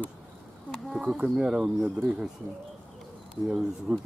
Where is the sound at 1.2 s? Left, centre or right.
Centre.